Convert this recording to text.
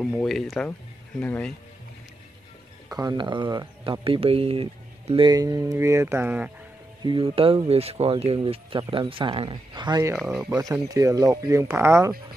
6អីទៅហ្នឹងហើយគ្រាន់តែពី3លេងវាតាយូរៗទៅវាស្គាល់យើងវាចាប់ផ្ដើមសាងហើយបើសិនជាលោកយើងផ្អើល។